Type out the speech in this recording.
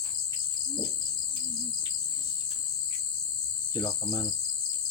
Cilok man.